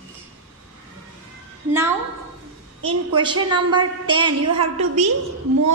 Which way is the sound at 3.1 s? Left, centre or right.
Centre.